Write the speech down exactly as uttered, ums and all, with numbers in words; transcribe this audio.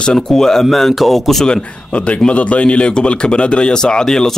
Kuwa ammaanka oo ku sugan degmada Daynile ee gobolka Banaadir ayaa saacadihii.